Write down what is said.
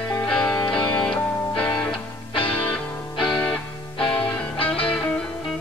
(no speech)